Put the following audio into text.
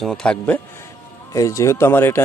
জন্য থাকবে। এই যেহেতু আমার এটা।